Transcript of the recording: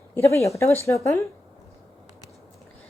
21వ శ్లోకం.